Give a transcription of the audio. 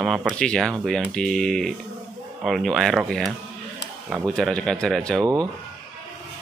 Sama persis ya untuk yang di All New Aerox ya. Lampu jarak dekat, jarak jauh.